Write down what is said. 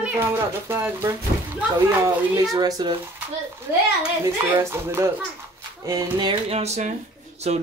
Without the flag, bro. So we mix the rest of it up in there, you know what I'm saying? So.